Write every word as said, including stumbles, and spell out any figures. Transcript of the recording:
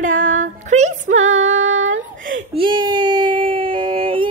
Christmas! Yay!